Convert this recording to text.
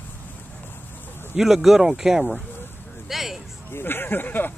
You look good on camera. Thanks.